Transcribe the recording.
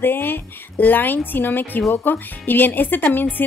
De Line, si no me equivoco. Y bien, este también sirve.